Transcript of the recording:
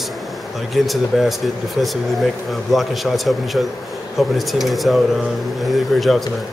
Getting to the basket defensively, blocking shots, helping each other, helping his teammates out. He did a great job tonight.